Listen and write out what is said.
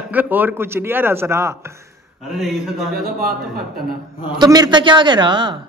और कुछ नहीं है रसरा। अरे नहीं, तो बात तो फटना। तो मेरे तक क्या कह रहा?